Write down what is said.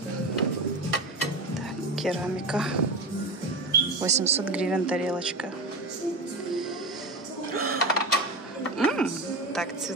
Так, керамика. 800 гривен тарелочка. Так,